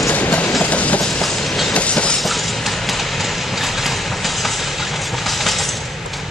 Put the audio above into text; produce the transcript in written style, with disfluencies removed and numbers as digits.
(no speech)